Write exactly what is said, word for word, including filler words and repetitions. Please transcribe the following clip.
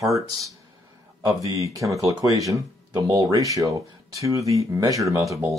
Parts of the chemical equation, the mole ratio, to the measured amount of moles.